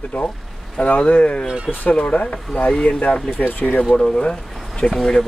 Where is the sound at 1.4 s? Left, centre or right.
Centre.